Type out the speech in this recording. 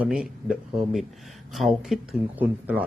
คนนี้ The Hermit เขาคิดถึงคุณตลอด